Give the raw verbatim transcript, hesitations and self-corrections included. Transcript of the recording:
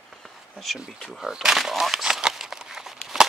That shouldn't be too hard to unbox.